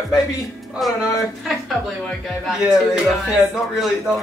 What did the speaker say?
Maybe, I don't know. I probably won't go back, to be honest. Yeah, not really.